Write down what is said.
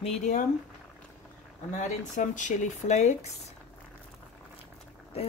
Medium. I'm adding some chili flakes.